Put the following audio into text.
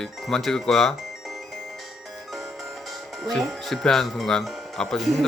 그만 찍을 거야. 왜? 실패하는 순간 아빠 좀 힘들어.